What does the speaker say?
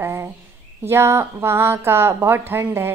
है या वहाँ का बहुत ठंड है।